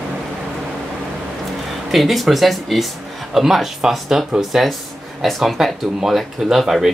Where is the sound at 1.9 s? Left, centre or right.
Centre.